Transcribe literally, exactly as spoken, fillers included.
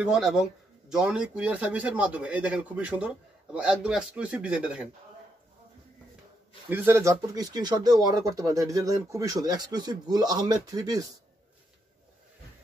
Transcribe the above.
পরিবহন এবং জননী কুরিয়ার সার্ভিসের মাধ্যমে। এই দেখেন খুবই সুন্দর এবং একদম এক্সক্লুসিভ ডিজাইনটা দেখেন। নিতে চাইলে ঝটপট স্ক্রিনশট দিয়ে অর্ডার করতে পারেন। ডিজাইন দেখেন খুবই সুন্দর, এক্সক্লুসিভ গুল আহমেদ থ্রি পিস।